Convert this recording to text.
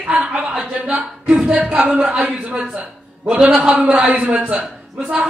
ዓብ ኣጀንዳ ክፍተትካ ብምርኣዩ ዝመፅእ፣ ጎደለኻ ብምርኣዩ ዝመፅእ፣ ምሳኻ።